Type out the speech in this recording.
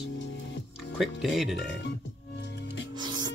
Quick day today.